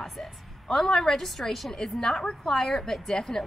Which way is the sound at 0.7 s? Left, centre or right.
Centre.